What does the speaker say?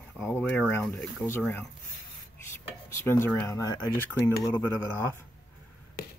All the way around it goes around, spins around. I just cleaned a little bit of it off.